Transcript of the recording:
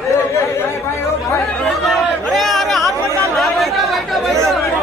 अरे अरे, हाथ मत डाल।